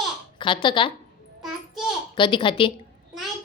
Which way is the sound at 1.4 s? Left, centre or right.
Centre.